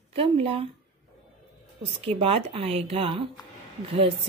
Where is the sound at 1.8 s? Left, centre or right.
Right.